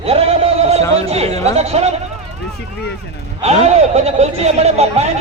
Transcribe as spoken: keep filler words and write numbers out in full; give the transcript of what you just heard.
ఎర్రగడ్డ కొలిచి ఒక క్షణం. రిషి క్రియేషన్. అలాగే కొంచెం కొలిచి ఎమ్మడే.